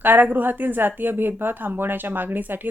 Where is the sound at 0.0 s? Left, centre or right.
Right.